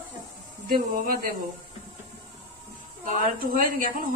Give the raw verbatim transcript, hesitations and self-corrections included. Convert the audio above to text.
দেবো বাবা দেবো, আর একটু হয়ে এখন।